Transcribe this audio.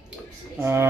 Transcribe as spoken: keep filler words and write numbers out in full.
Uh,